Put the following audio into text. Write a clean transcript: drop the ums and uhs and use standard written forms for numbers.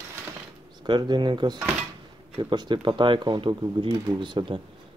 Skardininkas. Kaip aš tai pataikau ant tokių grybų visada.